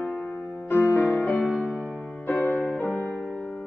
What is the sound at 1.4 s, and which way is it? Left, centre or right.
Music, centre.